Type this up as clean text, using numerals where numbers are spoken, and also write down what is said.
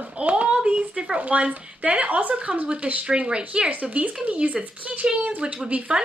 All these different ones. Then it also comes with this string right here. So these can be used as keychains, which would be fun.